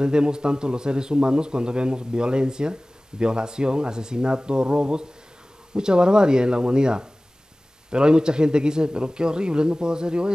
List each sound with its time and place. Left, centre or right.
0.0 s a man's voice: right